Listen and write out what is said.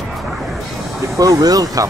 People will come.